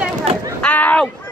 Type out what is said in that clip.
Ow!